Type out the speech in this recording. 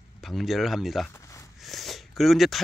방제를 합니다. 그리고 이제